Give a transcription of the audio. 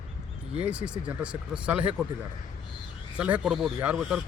AICC general secretary ಸಲಹೆ ಕೊಟ್ಟಿದ್ದಾರೆ. ಸಲಹೆ ಕೊಡ್ಬೋದು, ಯಾರು ಬೇಕಾದ್ರೂ.